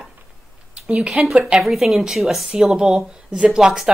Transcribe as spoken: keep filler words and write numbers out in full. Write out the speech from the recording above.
You can put everything into a sealable Ziploc style.